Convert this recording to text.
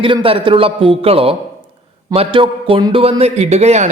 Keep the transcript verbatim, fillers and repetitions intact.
തരത്തിലുള്ള പൂക്കളോ മറ്റോ കൊണ്ടുവന്ന് ഇടുകയാണ്.